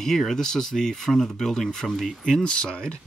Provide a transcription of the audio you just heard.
Here, this is the front of the building from the inside.